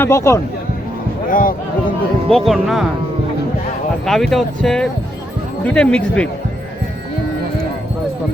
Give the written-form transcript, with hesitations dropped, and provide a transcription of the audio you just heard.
বকন? বকন না। আর গাভিটা হচ্ছে দুইটাই মিক্স ব্রিড।